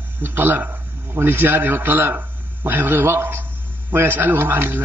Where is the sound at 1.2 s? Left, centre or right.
Right.